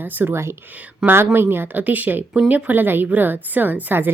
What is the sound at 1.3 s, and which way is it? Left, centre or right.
Speech, right.